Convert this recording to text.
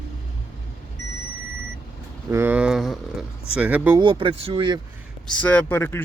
Це ГБО працює, все переключ.